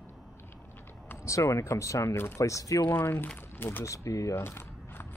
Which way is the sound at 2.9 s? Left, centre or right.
Left.